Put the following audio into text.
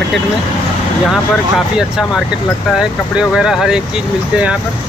Market में। यहाँ पर काफ़ी अच्छा मार्केट लगता है, कपड़े वगैरह हर एक चीज़ मिलते हैं यहाँ पर।